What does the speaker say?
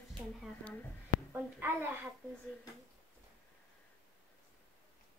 Heran, und alle hatten sie lieb.